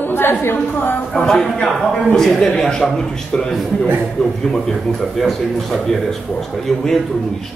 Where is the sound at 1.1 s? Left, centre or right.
Centre.